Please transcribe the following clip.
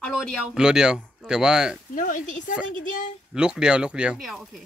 เอาโลเดียว โลเดียว แต่ว่า No, hindi isa lang gid yan. ลูกเดียวลูกเดียว เดียวโอเค.